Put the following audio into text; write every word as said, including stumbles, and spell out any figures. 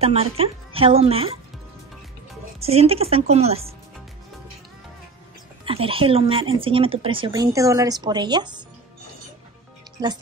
Marca, Hello Matt. Se siente que están cómodas. A ver, Hello Matt, enséñame tu precio. veinte dólares por ellas. Las